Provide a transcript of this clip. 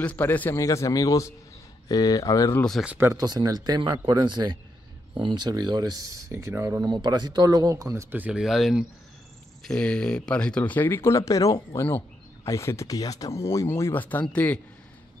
Les parece, amigas y amigos? A ver los expertos en el tema. Acuérdense, un servidor es ingeniero agrónomo parasitólogo con especialidad en parasitología agrícola, pero bueno, hay gente que ya está muy, muy bastante